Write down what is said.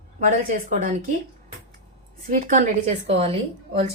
వడలు చేసుకోవడానికి sweet corn ready చేసుకోవాలి.